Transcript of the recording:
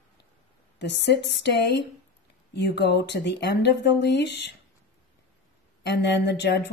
The sit stay, you go to the end of the leash, and then the judge